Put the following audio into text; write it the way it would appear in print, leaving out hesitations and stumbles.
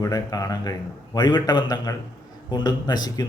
ഇവിടെ കാണാൻ കഴിയുന്നത്. വഴിവിട്ട ബന്ധങ്ങൾ കൊണ്ട് നശിക്കുന്നു.